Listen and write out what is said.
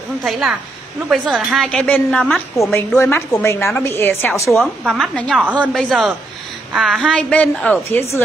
Hương thấy là lúc bây giờ hai cái bên mắt của mình, đuôi mắt của mình là nó bị sẹo xuống và mắt nó nhỏ hơn bây giờ. Hai bên ở phía dưới.